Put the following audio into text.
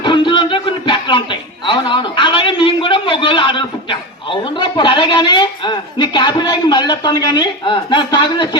పుంజులు ఉంటాయి, కొన్ని పెట్టలు ఉంటాయి. అవునవును. అలాగే మేము కూడా మొగోళ్ళు ఆడలు పుట్టాం. అవునరా. సరే గానీ నీ కాఫీ తాగి మళ్ళీ వస్తాను గానీ నా తాగిన.